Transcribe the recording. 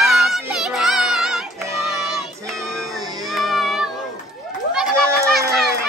Happy birthday to you. Yay!